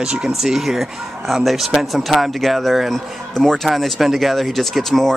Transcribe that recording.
As you can see here, they've spent some time together, and the more time they spend together, he just gets more.